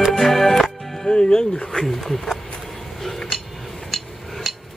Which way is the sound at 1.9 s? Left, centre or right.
Centre.